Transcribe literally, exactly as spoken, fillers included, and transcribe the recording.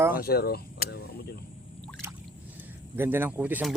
one zero. Pareho mo dyan. Ganda ng kutis ang.